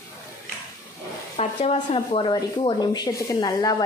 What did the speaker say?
பச்சை வாசனை போகிற வரைக்கும் ஒரு நிமிஷத்துக்கு நல்லா.